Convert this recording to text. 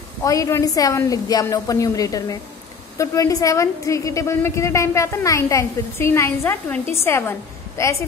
और ये 27 लिख दिया हमने ऊपर न्यूमरेटर में। तो 27 3 के टेबल में कितने टाइम पे आता है, 9 टाइम्स पे, तो 3 9 27। तो ऐसे।